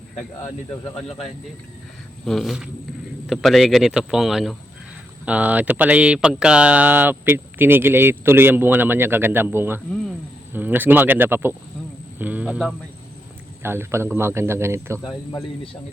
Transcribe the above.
Tag-ani daw sa kanila kaya hindi. Ito pala yung ganito po ang ano. Ito pala yung pagka tinigil ay tuloy ang bunga naman niya, gaganda ang bunga. Mas gumaganda pa po. Madami. Lalo palang gumaganda ganito. Dahil malinis ang